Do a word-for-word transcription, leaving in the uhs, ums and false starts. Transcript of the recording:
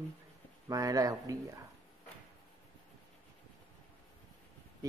Mai lại học địa.